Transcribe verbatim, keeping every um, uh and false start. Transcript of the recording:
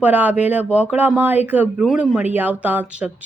પર આવેલ વોકળામાં એક ભ્રૂણ મળી આવતા ચકચાર.